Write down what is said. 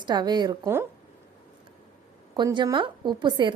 டேஸ்ட்டாகவே இருக்கும். கொஞ்சமாக உப்பு.